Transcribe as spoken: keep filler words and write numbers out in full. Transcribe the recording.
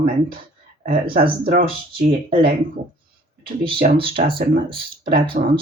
Zazdrości, lęku. Oczywiście on z czasem, z pracą on